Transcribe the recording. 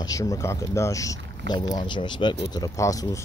Shemrakadash, double honors and respect go to the apostles.